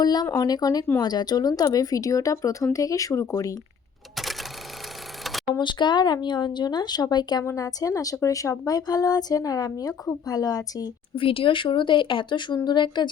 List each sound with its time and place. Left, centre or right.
0.0 s speech: left
0.3 s speech: left
5.5 s speech: left
7.4 s speech: left
11.9 s speech: left